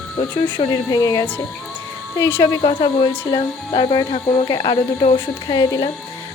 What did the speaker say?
প্রচুর শরীর ভেঙে গেছে। তো এইসবই কথা বলছিলাম। তারপরে ঠাকুমাকে আরও দুটো ওষুধ খাইয়ে দিলাম।